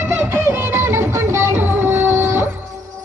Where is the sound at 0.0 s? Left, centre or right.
Right.